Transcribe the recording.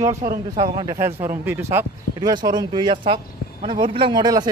হ'ল শ্ব'ৰুমটো চাওক, আপোনাক দেখাই আছোঁ শ্ব'ৰুমটো। এইটো চাওক, এইটো হয় শ্ব'ৰুমটো। ইয়াত চাওক, মানে বহুতবিলাক মডেল আছে।